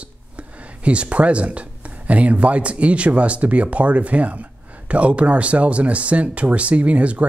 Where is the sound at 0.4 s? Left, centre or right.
Right.